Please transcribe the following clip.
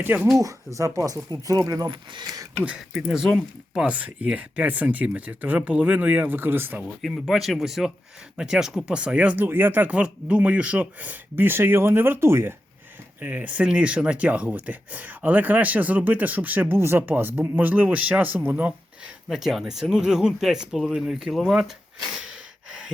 Натягнув запас, тут зроблено, тут під низом паз є 5 см. То вже половину я використовував. І ми бачимо ось натяжку паса. Я так думаю, що більше його не вартує сильніше натягувати. Але краще зробити, щоб ще був запас, бо, можливо, з часом воно натягнеться. Ну, двигун 5,5 кВт.